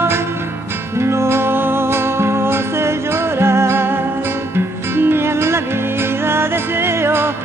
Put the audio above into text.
No sé llorar, ni en la vida deseo.